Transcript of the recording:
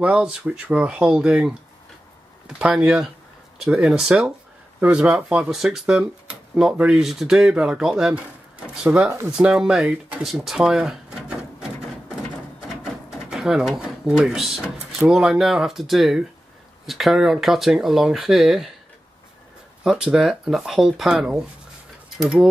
Welds which were holding the pannier to the inner sill. There was about 5 or 6 of them. Not very easy to do, but I got them. So that has now made this entire panel loose. So all I now have to do is carry on cutting along here up to there, and that whole panel with all